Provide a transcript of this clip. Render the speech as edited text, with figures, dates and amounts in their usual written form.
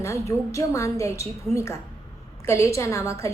योग्य मान द्यायची भूमिका. कलेच्या नावाखाली.